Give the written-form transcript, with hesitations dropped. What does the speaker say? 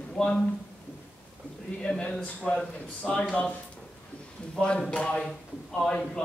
1 3 ml squared psi dot divided by I plus.